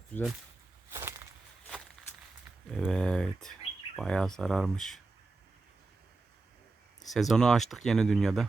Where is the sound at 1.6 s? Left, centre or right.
Centre.